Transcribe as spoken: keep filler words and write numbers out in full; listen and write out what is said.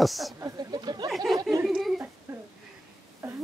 Yes.